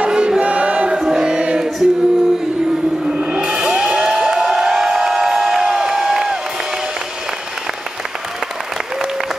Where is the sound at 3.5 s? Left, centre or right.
Centre.